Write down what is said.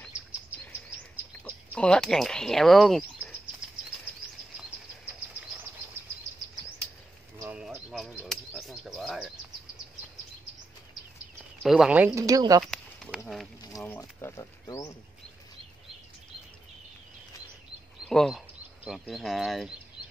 Con ếch vàng khè luôn. Không, ếch không bự, ếch không chà bá. Bự bằng mấy trước không cậu? Bự hơn, không ếch cả chú. Wow. Con thứ hai.